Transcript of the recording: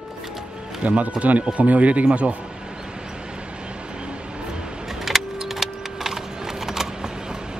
ではまずこちらにお米を入れていきましょう。